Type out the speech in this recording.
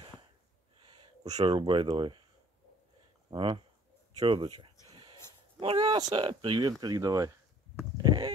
Кушарубай давай. А? Чё, доча? Мураса, привет передавай.